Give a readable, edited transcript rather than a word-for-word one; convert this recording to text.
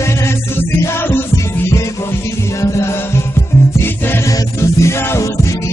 Titene souci ahunzi mbi ye mo kiri na da. Titene souci ahunzi mbi